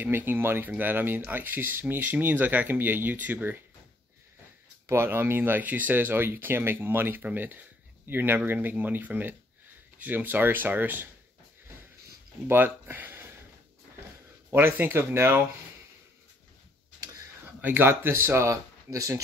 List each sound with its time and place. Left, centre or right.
0.0 s speech: right
4.8 s speech: right
12.4 s speech: right
14.5 s speech: right
17.6 s speech: right